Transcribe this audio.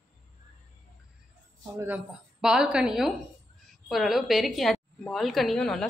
அவ்வளோதான்ப்பா. பால்கனியும் ஓரளவு பெருக்கி, பால்கனியும் நல்லா.